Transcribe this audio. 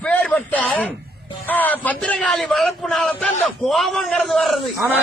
பேர்பட்ட பத்திரகாளி வளர்ப்புனாலதான் இந்த கோபங்கிறது வர்றது.